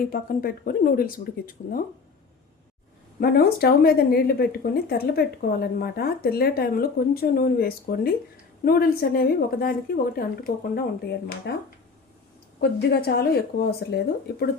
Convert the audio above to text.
పక్కన పెట్టుకొని నూడిల్స్ ఉడికించుకుందాం. మనం స్టవ్ మీద నీళ్లు పెట్టుకొని తెరలు పెట్టుకోవాలన్నమాట. తెల్లే టైంలో కొంచెం నూనె వేసుకోండి. నూడిల్స్ అనేవి ఒకదానికి ఒకటి అంటుకోకుండా ఉంటాయి అన్నమాట. కొద్దిగా చాలు, ఎక్కువ అవసరం లేదు. ఇప్పుడు